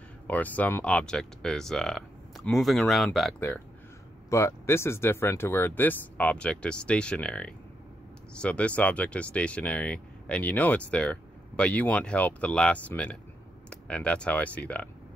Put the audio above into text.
or some object is moving around back there. But this is different to where this object is stationary. So this object is stationary and you know it's there, but you want help the last minute. And that's how I see that.